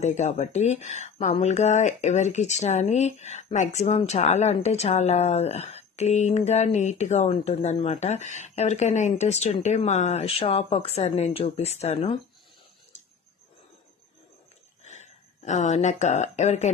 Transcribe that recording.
కాబట్టి మామూలుగా ఎవరికి ఇచ్చినా అని మ్యాక్సిమం చాలా అంటే చాలా క్లీన్గా నీట్గా ఉంటుందన్నమాట. ఎవరికైనా ఇంట్రెస్ట్ ఉంటే మా షాప్ ఒకసారి నేను చూపిస్తాను. నాకు ఎవరికైనా.